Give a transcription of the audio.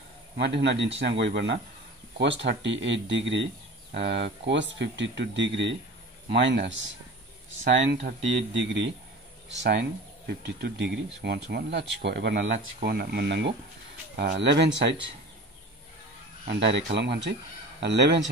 मादि होनना दिन्थिनांगौ एबारना cos 38 degree cos 52 degree minus sin 38 degree sin 52 degree समान समान लाथिख'। एबारना लाथिख' होनना मोननांगौ। Left hand side आं डाइरेक्ट खालामखानोसै। Left hand.